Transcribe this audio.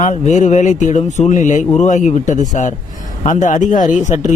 வேறு வேலை தேடும் சூழ்நிலை உருவாகிவிட்டது சார். அந்த அதிகாரி சற்று